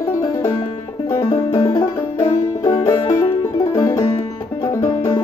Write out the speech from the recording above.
(no speech)